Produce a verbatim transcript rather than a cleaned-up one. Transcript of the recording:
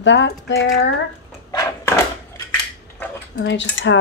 That there. And I just have